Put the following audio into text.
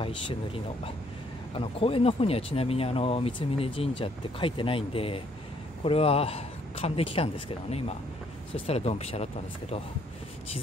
一種塗りの公園の方にはちなみに三峯神社って書いてないんで、これは勘できたんですけどね、今。そしたらドンピシャだったんですけど、地図。